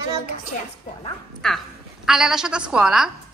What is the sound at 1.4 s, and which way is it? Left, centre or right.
A woman's voice, centre.